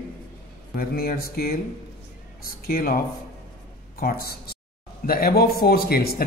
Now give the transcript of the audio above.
Vernier scale, scale of quartz. The above four scales, that